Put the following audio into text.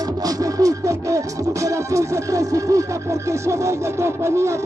Entonces viste que su corazón se precipita porque yo voy de compañía.